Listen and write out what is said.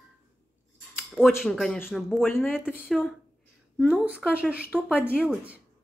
Очень, конечно, больно это все. Но, скажи, что поделать?